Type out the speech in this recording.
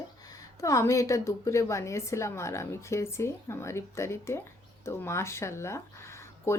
তো আমি এটা দুপুরে বানিয়েছিলাম আর আমি খেয়েছি আমার ইফতারিতে। তো মাশাআল্লাহ।